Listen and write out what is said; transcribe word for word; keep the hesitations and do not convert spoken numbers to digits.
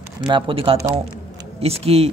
मैं आपको दिखाता हूँ इसकी।